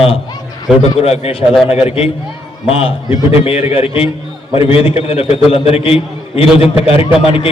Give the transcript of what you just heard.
తోటకూర అగ్నేష్ యాదవ్ అన్న గారికి, మా డిప్యూటీ మేయర్ గారికి, మరి వేదిక మీద ఉన్న పెద్దలందరికీ, ఈ రోజు ఇంత కార్యక్రమానికి.